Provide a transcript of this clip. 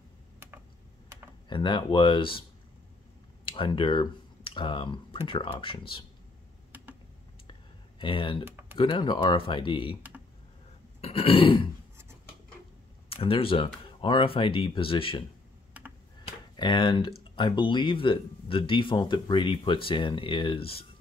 And that was under printer options. And go down to RFID, and there's a RFID position. And I believe that the default that Brady puts in is